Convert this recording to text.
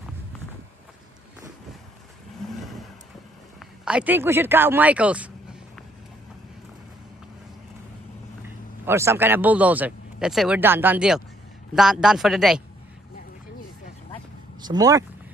I think we should call Michael's. Or some kind of bulldozer. That's it, we're done, done deal. Done for the day. Some more?